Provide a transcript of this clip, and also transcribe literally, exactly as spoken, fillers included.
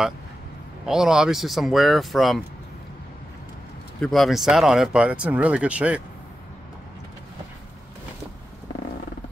All in all, obviously some wear from people having sat on it, but it's in really good shape.